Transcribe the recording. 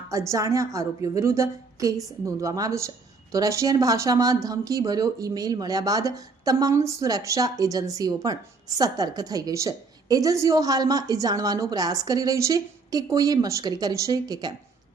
અજાણ્યા આરોપીઓ વિરુદ્ધ કેસ નોંધવામાં આવ્યો છે. તો રશિયન ભાષામાં ધમકીભર્યો ઈમેલ મળ્યા બાદ તમામ સુરક્ષા એજન્સીઓ પણ સતર્ક થઈ ગઈ છે. એજન્સીઓ હાલમાં એ જાણવાનો પ્રયાસ કરી રહી છે કે કોઈએ મશ્કરી કરી છે કે કેમ.